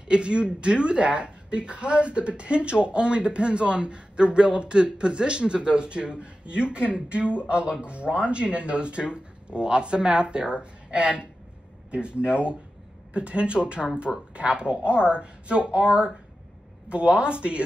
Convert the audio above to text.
If you do that, because the potential only depends on the relative positions of those two, you can do a Lagrangian in those two. Lots of math there. And there's no potential term for capital R, so our velocity